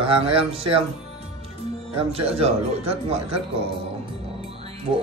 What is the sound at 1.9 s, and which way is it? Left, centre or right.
Speech, right.